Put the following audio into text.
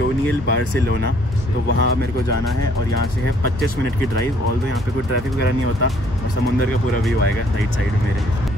Colonial Barcelona, तो वहाँ मेरे को जाना है और यहाँ से है 25 मिनट की ड्राइव। ऑल्दो यहाँ पे कोई ट्रैफिक वगैरह नहीं होता और समुंदर का पूरा व्यू आएगा राइट साइड में मेरे।